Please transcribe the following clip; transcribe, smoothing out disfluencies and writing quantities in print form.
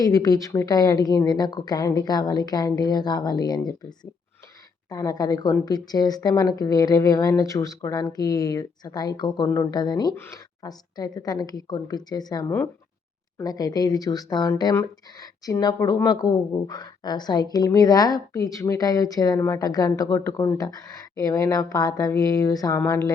ఇది పీచు మిఠాయి అడిగింది, నాకు క్యాండీ కావాలి, క్యాండీగా కావాలి అని చెప్పేసి. తనకు అది కొనిపించేస్తే మనకి వేరేవి ఏమైనా చూసుకోవడానికి సతాయికోకుండా ఉంటుందని ఫస్ట్ అయితే తనకి కొనిపించేసాము. నాకైతే ఇది చూస్తూ ఉంటే చిన్నప్పుడు మాకు సైకిల్ మీద పీచు మిఠాయి వచ్చేదనమాట, గంట కొట్టుకుంటా ఏవైనా పాతవి సామాన్లు.